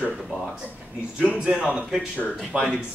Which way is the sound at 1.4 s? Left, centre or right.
Centre.